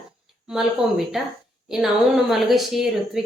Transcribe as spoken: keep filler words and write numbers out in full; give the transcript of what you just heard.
ಮಲ್ಕೊಂಬಿಟ್ಟ. ಇನ್ನು ಅವನು ಮಲಗಿಸಿ ಋತ್ವಿಕ್.